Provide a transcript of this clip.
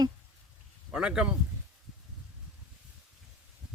வணக்கம்.